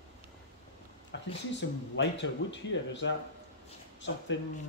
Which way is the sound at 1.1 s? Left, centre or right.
Left.